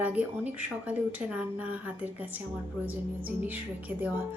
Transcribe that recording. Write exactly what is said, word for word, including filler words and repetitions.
আগে অনেক সকালে উঠে রান্না, হাতের কাছে আমার প্রয়োজনীয় জিনিস রেখে দেওয়া।